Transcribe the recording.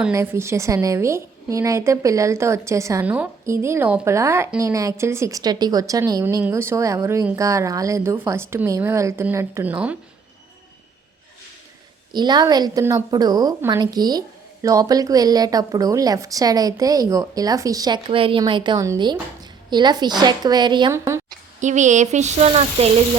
ఉన్నాయి ఫిషెస్ అనేవి. నేనైతే పిల్లలతో వచ్చేసాను. ఇది లోపల నేను యాక్చువల్లీ 6:30కి వచ్చాను ఈవినింగ్. సో ఎవరు ఇంకా రాలేదు, ఫస్ట్ మేమే వెళ్తున్నట్టున్నాం. ఇలా వెళ్తున్నప్పుడు మనకి లోపలికి వెళ్ళేటప్పుడు లెఫ్ట్ సైడ్ అయితే ఇగో ఇలా ఫిష్ అక్వేరియం అయితే ఉంది. ఇలా ఫిష్ అక్వేరియం, ఇవి ఏ ఫిష్లో నాకు తెలియదు.